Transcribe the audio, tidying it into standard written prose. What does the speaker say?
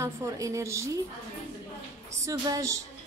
For Energy Sauvage.